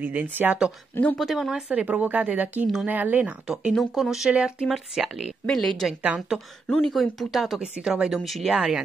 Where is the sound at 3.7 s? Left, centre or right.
Centre.